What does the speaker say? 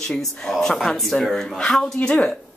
Shoes, Sean Cranston. Very much. How do you do it?